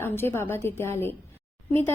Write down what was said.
आमचे बाबा तिथे आले. मी.